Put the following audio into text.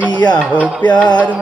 जिया हो प्यार।